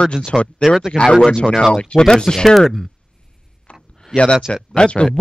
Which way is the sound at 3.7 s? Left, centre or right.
Left.